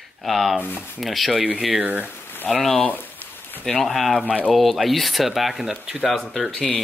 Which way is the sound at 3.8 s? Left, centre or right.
Centre.